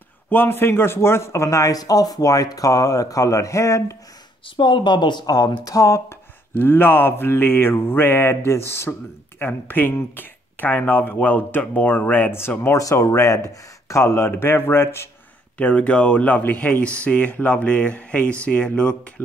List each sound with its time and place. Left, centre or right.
0.3 s speech: left
4.6 s speech: left
6.5 s mantra: left
8.5 s speech: left
9.4 s mantra: left
12.7 s speech: left
15.5 s speech: centre